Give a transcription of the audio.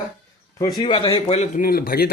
थोडीशी आता हे पहिलं तुम्ही भजी.